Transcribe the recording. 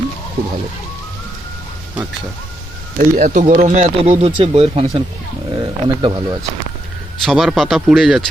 খুব ভালো। আচ্ছা। এই এত গরমে এত রোদ হচ্ছে, বইয়ের ফাংশন অনেকটা ভালো আছে। সবার পাতা পুড়ে যাচ্ছে।